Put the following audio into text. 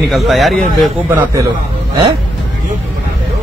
निकलता यार, ये बेवकूफ बनाते लोग हैं।